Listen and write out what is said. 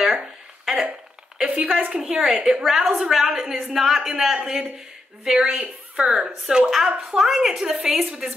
There, and if you guys can hear it, it rattles around and is not in that lid very firm. So applying it to the face with this